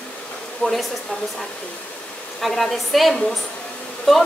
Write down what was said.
Por eso estamos aquí. Agradecemos todo.